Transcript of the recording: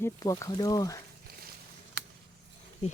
เห็ดปวกเขาดอ